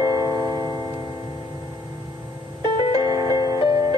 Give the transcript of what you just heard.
(no speech)